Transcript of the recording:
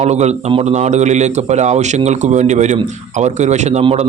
ആളുകൾ നമ്മുടെ നാടുകളിലേക്ക് പല ആവശ്യങ്ങൾക്ക് വേണ്ടി വരും. അവർക്കൊരു പക്ഷേ നമ്മുടെ